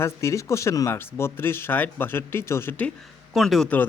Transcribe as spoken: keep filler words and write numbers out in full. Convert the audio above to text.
তিরিশ question marks, বত্রিশ, ষাট, বাষট্টি, চৌষট্টি, কোনটি উত্তর?